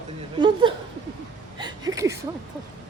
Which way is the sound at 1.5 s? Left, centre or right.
Centre.